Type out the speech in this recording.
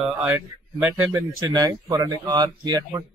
I met him in Chennai for an hour. We had put